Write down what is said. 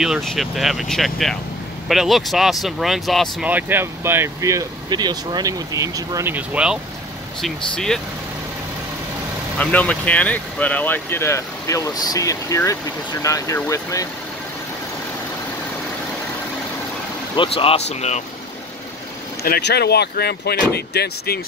Dealership to have it checked out. But it looks awesome, runs awesome. I like to have my videos running with the engine running as well, so you can see it. I'm no mechanic, but I like you to be able to see and hear it because you're not here with me. Looks awesome though. And I try to walk around, point out any dents, dings,